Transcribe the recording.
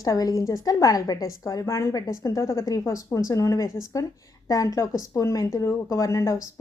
Stove వెలిగించేసుకొని బాణలు పెట్టేసుకోవాలి. బాణలు పెట్టేసుకున్న తర్వాత ఒక 3-4 స్పూన్స్ నూనె వేసేసుకొని దాంట్లో ఒక స్పూన్ మెంతులు, ఒక 1.5.